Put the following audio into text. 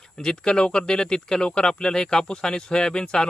जितकं लवकर दिलं तितकं लवकर आपल्याला हे कापूस आणि सोयाबीनचं.